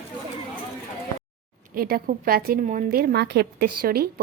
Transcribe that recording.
এটা খুব প্রাচীন মন্দির, মা খেপতেশ্বরী।